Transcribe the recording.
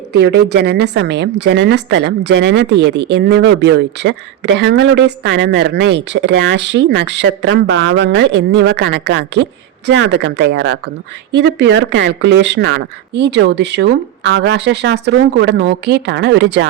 വ്യക്തിയുടെ ജനനസമയം, ജനനസ്ഥലം, ജനന തീയതി എന്നിവ ഉപയോഗിച്ച് ഗ്രഹങ്ങളുടെ സ്ഥാനം നിർണ്ണയിച്ച് രാശി, നക്ഷത്രം, ഭാവങ്ങൾ എന്നിവ കണക്കാക്കി ജാതകം തയ്യാറാക്കുന്നു. ഇത് പ്യുവർ കാൽക്കുലേഷൻ ആണ്. ഈ ജ്യോതിഷവും ആകാശശാസ്ത്രവും കൂടെ നോക്കിയിട്ടാണ് ഒരു